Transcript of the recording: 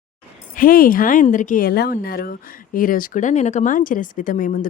హే! Hi అందరికీ, ఎలా ఉన్నారు? ఈరోజు కూడా నేను ఒక మంచి రెసిపీతో మీ ముందుకు.